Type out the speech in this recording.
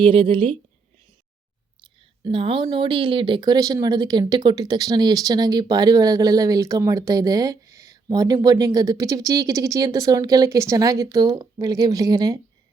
ಏರಿಯಾದಲ್ಲಿ. ನಾವು ನೋಡಿ ಇಲ್ಲಿ ಡೆಕೋರೇಷನ್ ಮಾಡೋದಕ್ಕೆ ಎಂಟ್ರಿ ಕೊಟ್ಟಿದ ತಕ್ಷಣ ಎಷ್ಟು ಚೆನ್ನಾಗಿ ಪಾರಿವಾಳಗಳೆಲ್ಲ welcome ಮಾಡ್ತಾ ಇದೆ. ಮಾರ್ನಿಂಗ್ ಮಾರ್ನಿಂಗ್ ಅದು ಪಿಚಿ ಪಿಚಿ ಕಿಚಿ ಕಿಚಿ ಅಂತ ಸೌಂಡ್ ಕೇಳೋಕ್ಕೆ ಎಷ್ಟು ಚೆನ್ನಾಗಿತ್ತು ಬೆಳಗ್ಗೆ ಬೆಳಗ್ಗೆನೆ.